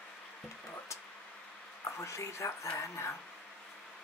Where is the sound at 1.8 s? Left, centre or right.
Left.